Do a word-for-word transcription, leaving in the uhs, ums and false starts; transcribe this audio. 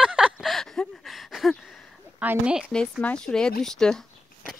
Anne resmen şuraya düştü.